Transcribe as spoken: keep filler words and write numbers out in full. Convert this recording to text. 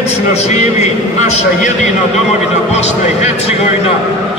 Vječno živi naša jedina domovina Bosna i Hercegovina.